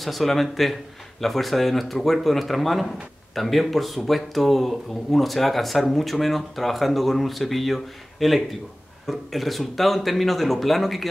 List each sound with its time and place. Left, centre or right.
0.0 s speech: centre